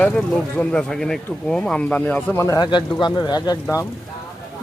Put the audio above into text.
লোকজন বেচা কিনা একটু কম, আমদানি আছে, মানে এক এক দোকানের এক এক দাম।